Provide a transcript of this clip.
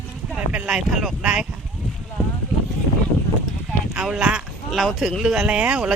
ไม่เป็นไรถลกได้ค่ะ เอาละเราถึงเรือแล้วเรา